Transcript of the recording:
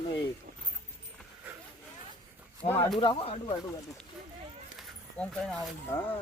આમ આડું રાખો, આડું આડું આડું. ઓમ કરીને આવે. હા.